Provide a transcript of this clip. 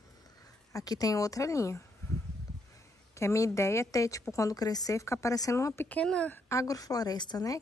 Aqui tem outra linha. Que a minha ideia é ter, tipo, quando crescer, ficar parecendo uma pequena agrofloresta, né?